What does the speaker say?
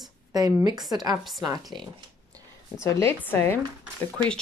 They mix it up slightly. And so let's say the question